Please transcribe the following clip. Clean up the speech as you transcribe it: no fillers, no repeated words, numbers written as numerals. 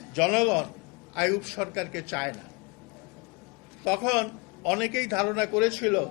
জনগণ আইয়ুব সরকারকে চায় না। তখন অনেকেই ধারণা করেছিল।